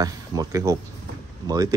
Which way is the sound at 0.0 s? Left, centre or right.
Centre.